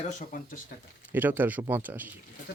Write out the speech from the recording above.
1350 টাকা। এটাও 1350। এটাতে।